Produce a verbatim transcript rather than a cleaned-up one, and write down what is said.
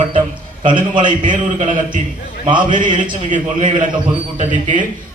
மாவட்டம் கழுகுமலை பேரூர் கழகத்தின் மாபெரும் எழுச்சிமிகு கொள்கை விளக்க பொதுக்கூட்டத்திற்கு.